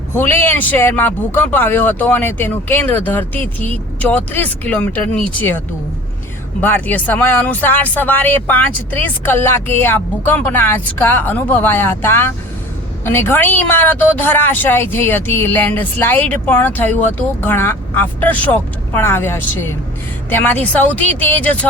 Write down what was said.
હુલિયન શહેરમાં ભૂકંપ આવ્યો હતો અને તેનું કેન્દ્ર ધરતીથી 34 કિલોમીટર નીચે હતું. ભારતીય સમય અનુસાર સવારે 5:30 કલાકે આ ભૂકંપના આંચકા અનુભવાયા હતા અને ઘણી ઇમારતો ધરાશાયી થઈ હતી. લેન્ડસ્લાઇડ પણ થયું હતું. ઘણા આફ્ટરશોક પણ આવ્યા છે. તેમાંથી સૌથી તેજ 6.